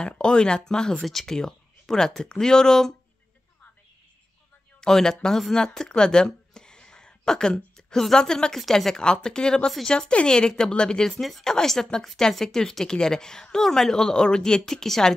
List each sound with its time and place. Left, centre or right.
0.0 s a woman's voice: centre
4.7 s a woman's voice: centre
11.1 s a woman's voice: centre